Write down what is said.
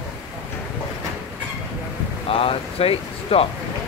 See, stop.